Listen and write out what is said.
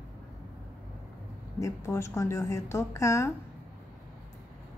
Depois, quando eu retocar,